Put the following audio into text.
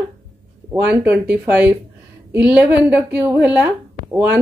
125। 11ର cube ହେଲା।